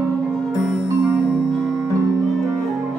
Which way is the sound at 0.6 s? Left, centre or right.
Centre.